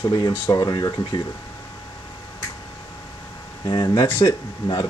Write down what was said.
Installed on your computer. And that's it. Not a